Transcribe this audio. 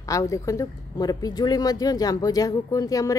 ଆଉ ଦେଖନ୍ତୁ, ମୋର ପିଜୁଳି ମଧ୍ୟ, ଜାମ୍ବ ଯାହାକୁ କୁହନ୍ତି ଆମର।